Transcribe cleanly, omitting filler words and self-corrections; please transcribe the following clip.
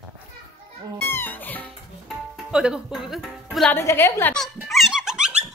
ओ देखो, बुलाने जगह बुला।